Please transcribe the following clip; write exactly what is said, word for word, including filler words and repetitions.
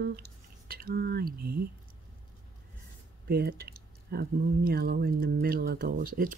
Tiny bit of moon yellow in the middle of those. It's